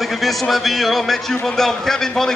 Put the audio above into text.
Gewissel hebben we hier Matthew van Dam, Kevin van.